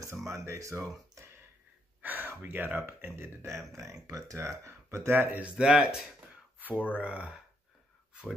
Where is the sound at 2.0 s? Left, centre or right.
Right.